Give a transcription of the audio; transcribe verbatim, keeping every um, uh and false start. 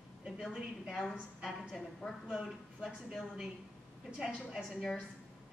Ability to balance academic workload, flexibility, potential as a nurse,